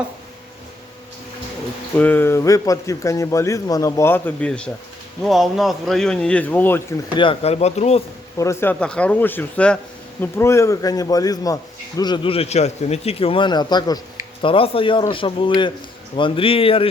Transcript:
Випадків канібалізму набагато більше. Ну, а у нас в районі є Володькін хряк Альбатрос, поросята хороші, все. Ну, прояви канібалізму дуже-дуже часті. Не тільки в мене, а також в Тараса Яроша були, в Андрія.